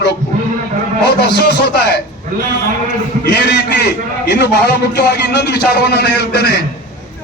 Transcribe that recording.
बहुत ಅಫ್ಸೋಸ್ ಹೋತಾ ಹೈ. ಈ ರೀತಿ ಇನ್ನು ಬಹಳ ಮುಖ್ಯವಾಗಿ ಇನ್ನೊಂದು ವಿಚಾರವನ್ನು ನಾನು ಹೇಳ್ತೇನೆ.